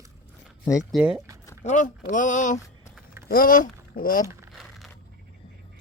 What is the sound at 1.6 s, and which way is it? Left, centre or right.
Speech, left.